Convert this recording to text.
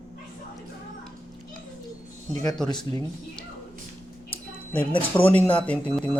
Hindi kaya to Riesling. Next pruning natin, tingnan.